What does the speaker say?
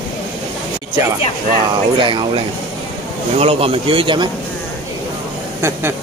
隻啊！哇，好靚啊，好靚！我老婆咪叫呢隻咩？